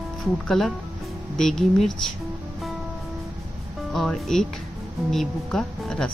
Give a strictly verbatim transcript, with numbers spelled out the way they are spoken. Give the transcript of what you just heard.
Food colour, देगी मिर्च और एक नींबू का रस।